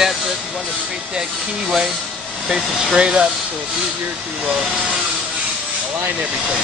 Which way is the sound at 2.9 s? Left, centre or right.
Right.